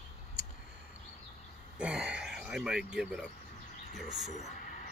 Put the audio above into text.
I might give it a 4.